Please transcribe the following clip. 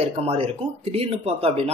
இருக்க மாதிரி இருக்கும். திடீர்னு பார்த்தோம் அப்படின்னா.